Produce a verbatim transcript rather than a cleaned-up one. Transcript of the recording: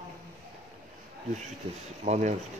Düz vites, manuel vites.